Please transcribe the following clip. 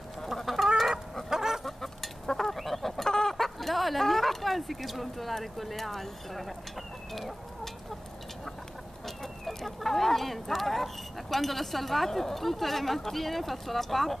Lola, vieni qua anziché brontolare con le altre. E poi niente, da quando le ho salvate tutte le mattine faccio la pappa.